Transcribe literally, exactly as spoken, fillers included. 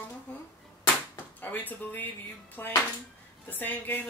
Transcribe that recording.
Huh? Are we to believe you playing the same game?